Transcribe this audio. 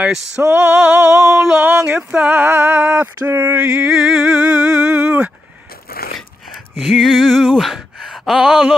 My soul longeth after you. You alone.